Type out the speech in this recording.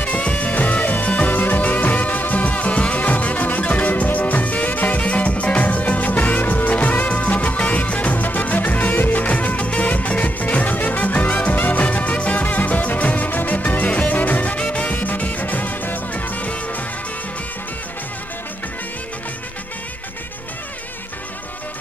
(no speech)